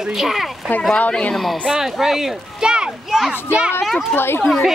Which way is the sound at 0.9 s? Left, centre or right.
Left.